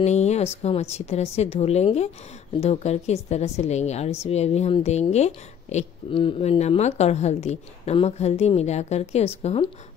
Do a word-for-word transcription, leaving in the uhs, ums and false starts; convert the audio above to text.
नहीं है, उसको हम अच्छी तरह से धो लेंगे। धो करके इस तरह से लेंगे और इसमें अभी हम देंगे एक नमक और हल्दी। नमक हल्दी मिला करके उसको हम।